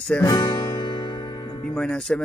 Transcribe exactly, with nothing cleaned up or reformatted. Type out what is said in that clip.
Seven, B minor seven.